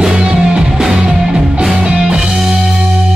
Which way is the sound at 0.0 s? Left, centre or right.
Centre.